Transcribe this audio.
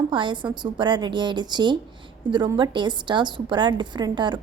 பாயசம் சூப்பராக ரெடி ஆகிடுச்சி. இது ரொம்ப டேஸ்ட்டாக சூப்பராக டிஃப்ரெண்ட்டாக இருக்கும்.